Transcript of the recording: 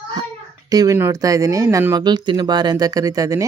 TV ನೋಡ್ತಾ ಇದ್ದೀನಿ. ನನ್ನ ಮಗಳು ತಿನ್ನಬಾರೆ ಅಂತ ಕರಿತಾ ಇದ್ದೀನಿ.